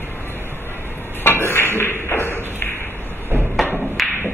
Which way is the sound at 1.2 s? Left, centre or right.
Left.